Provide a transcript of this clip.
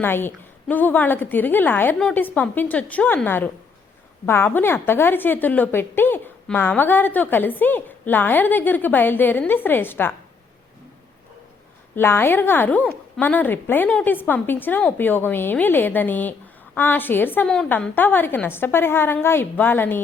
ఉన్నాయి. నువ్వు వాళ్ళకి తిరిగి లాయర్ నోటీస్ పంపించొచ్చు అన్నారు. బాబుని అత్తగారి చేతుల్లో పెట్టి మామగారితో కలిసి లాయర్ దగ్గరికి బయలుదేరింది శ్రేష్ఠ. లాయర్ గారు మనం రిప్లై నోటీస్ పంపించినా ఉపయోగం ఏమీ లేదని, ఆ షేర్స్ అమౌంట్ అంతా వారికి నష్టపరిహారంగా ఇవ్వాలని.